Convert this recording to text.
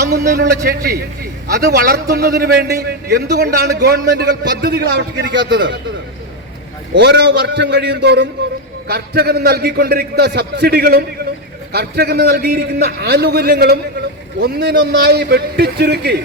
വാങ്ങുന്നതിനുള്ള ശേഷി അത് വളർത്തുന്നതിന് വേണ്ടി എന്തുകൊണ്ടാണ് ഗവൺമെന്റുകൾ പദ്ധതികൾ ആവിഷ്കരിക്കാത്തത്? ഓരോ വർഷം കഴിയും തോറും കർഷകന് നൽകിക്കൊണ്ടിരിക്കുന്ന സബ്സിഡികളും കർഷകന് നൽകിയിരിക്കുന്ന ആനുകൂല്യങ്ങളും ഒന്നിനൊന്നായി വെട്ടിച്ചുരുക്കി.